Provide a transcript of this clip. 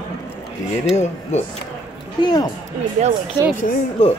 Here it is. Look. Bam. You build with candy. See what I'm saying? Look.